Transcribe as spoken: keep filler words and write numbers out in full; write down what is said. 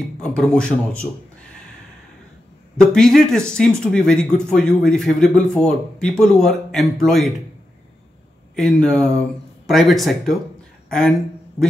Promotion also. The period is, seems to be very good for you, very favorable for people who are employed in uh, private sector and will.